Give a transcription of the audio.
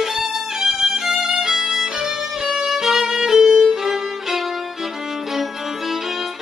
(no speech)